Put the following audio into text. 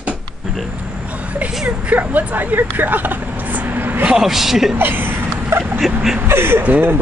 Every day. What's on your Crocs? Oh shit. Damn.